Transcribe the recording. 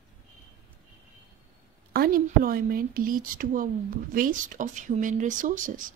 Unemployment leads to a waste of human resources.